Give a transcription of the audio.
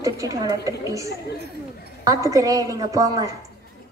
திட்டிட்டாங்க doctor, please. பார்த்துக்கிறேன், நீங்கள் போங்க.